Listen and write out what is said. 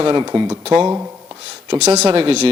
시작하는 봄부터 좀 쌀쌀하게.